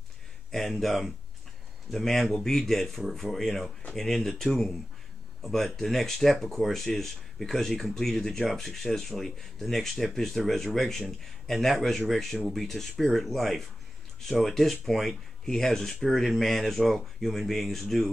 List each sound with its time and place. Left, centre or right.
0.5 s speech: centre